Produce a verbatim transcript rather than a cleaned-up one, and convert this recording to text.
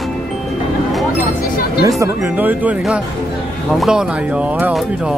连什么圆都一堆，你看，红豆奶油，还有芋头。